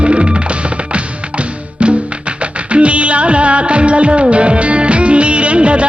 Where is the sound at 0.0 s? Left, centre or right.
Right.